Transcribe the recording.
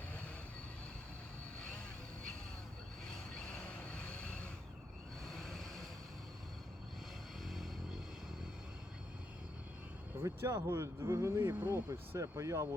Витягують двигуни, пропи, все, появу.